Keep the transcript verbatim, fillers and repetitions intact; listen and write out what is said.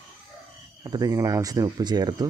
അപ്പോഴത്തേക്ക് ഞങ്ങൾ ആവശ്യത്തിന് ഉപ്പ് ചേർത്തു.